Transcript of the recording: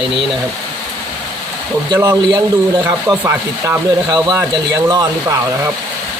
นี้นะครับ ผมจะลองเลี้ยงดูนะครับ ก็ฝากติดตามด้วยนะครับ ว่าจะเลี้ยงรอดหรือเปล่านะครับ